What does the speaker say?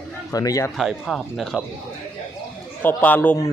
ขออนุญาตถ่ายภาพนะครับ พอปลาลม